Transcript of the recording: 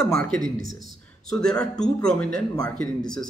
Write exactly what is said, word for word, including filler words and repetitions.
Market indices. So there are two prominent market indices.